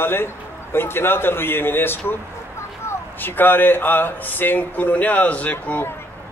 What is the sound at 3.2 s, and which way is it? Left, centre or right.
Speech, left.